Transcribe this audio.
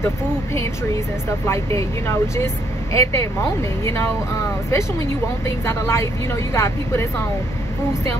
The food pantries and stuff like that, you know, just at that moment, you know, especially when you want things out of life, you know, you got people that's on food stamps.